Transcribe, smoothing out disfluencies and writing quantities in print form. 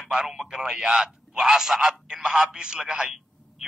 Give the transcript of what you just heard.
Baanu ma garanayaa. Waxaa sacad in maxaabiis laga hayo.